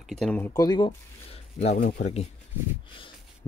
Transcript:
Aquí tenemos el código, la abrimos por aquí.